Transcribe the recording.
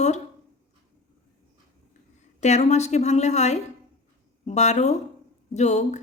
13 মাসকে ভাঙলে হয় 12 যোগ।